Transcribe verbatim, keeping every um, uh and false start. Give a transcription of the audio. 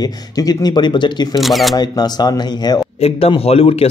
क्योंकि इतनी बड़ी बजट की फिल्म बनाना इतना आसान नहीं है। एकदम हॉलीवुड के।